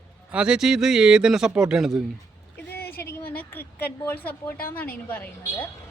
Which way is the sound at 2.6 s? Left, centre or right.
Left.